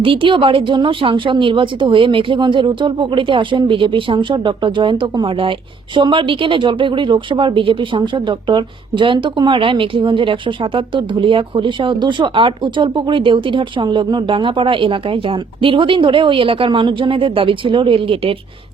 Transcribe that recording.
দ্বিতীয়বারের জন্য সাংসদ নির্বাচিত হয়ে মেখলিগঞ্জের উচলপুকুরিতে আসেন বিজেপি সাংসদ ডক্টর জয়ন্ত কুমার রায়। সোমবার বিকেলে জলপাইগুড়ি লোকসভার বিজেপি সাংসদ ডক্টর জয়ন্ত কুমার রায় মেখলিগঞ্জের 177 ধুলিয়া খলিশা 208 উচলপুকুরি দেউতিঘাট সংলগ্ন ডাঙ্গাপাড়া এলাকায় যান। দীর্ঘদিন ধরে ওই এলাকার মানুষজনেদের দাবি ছিল রেলগেটের।